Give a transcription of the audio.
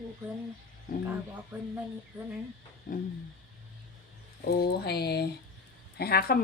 เพิ่นก็บอกเพิ่นนั่นนี่เพิ่น อืม โอ้ให้หาคำ